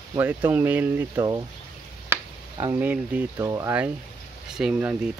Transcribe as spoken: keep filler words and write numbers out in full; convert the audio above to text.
Well, itong male nito, ang male dito ay same lang dito.